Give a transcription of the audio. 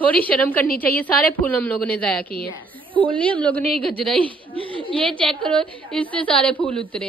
थोड़ी शर्म करनी चाहिए, सारे फूल हम लोगों ने जाया किए हैं। फूल नहीं, हम लोगों ने गजरा ही। ये चेक करो, इससे सारे फूल उतरे।